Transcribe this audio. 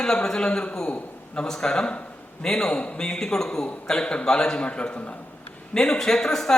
జిల్లా ప్రజలందరికీ నమస్కారం. నేను మీ ఇంటి కొడుకు కలెక్టర్ బాలాజీ మాట్లాడుతున్నాను. నేను క్షేత్రస్థాయి.